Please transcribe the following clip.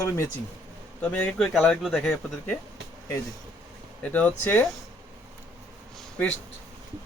হবে ম্যাচিং। তো আমি এক এক করে কালারগুলো দেখাই আপনাদেরকে। এই যে এটা হচ্ছে পেস্ট।